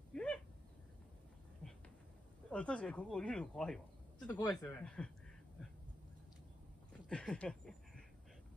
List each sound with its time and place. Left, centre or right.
0.1 s owl: centre
1.6 s a sound: centre
2.5 s a man's voice: centre
6.9 s speech: centre